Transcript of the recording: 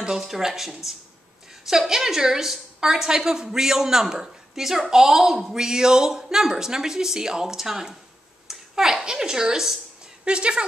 In both directions. So integers are a type of real number. These are all real numbers, numbers you see all the time. All right, integers, there's different